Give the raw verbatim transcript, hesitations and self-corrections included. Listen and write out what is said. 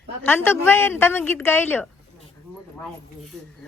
હંતુકભાઈ, તમે ગીત ગાઈ લ્યો.